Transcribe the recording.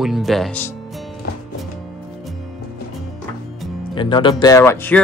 Moonbears. Another bear right here.